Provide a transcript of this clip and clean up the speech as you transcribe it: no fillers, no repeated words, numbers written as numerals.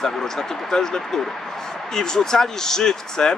Zagrodzie, takie potężne knury. I wrzucali żywcem.